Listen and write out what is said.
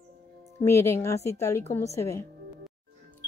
Miren, así tal y como se ve.